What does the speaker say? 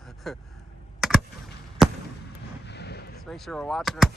Let's make sure we're watching.